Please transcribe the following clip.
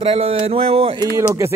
Tráelo de nuevo y lo que se